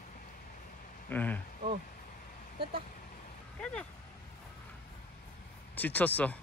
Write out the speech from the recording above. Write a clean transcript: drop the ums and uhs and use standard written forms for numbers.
네. 됐다. 가자. 지쳤어.